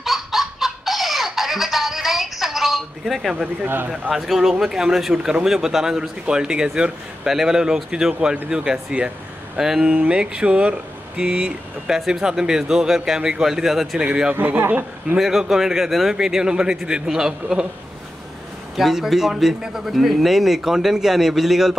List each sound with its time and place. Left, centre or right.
0.0 s a sound: centre
3.6 s speech: right
4.1 s a man's voice: centre
11.9 s a man's voice: centre
14.7 s a man's voice: right
15.1 s a man's voice: centre
18.8 s a man's voice: centre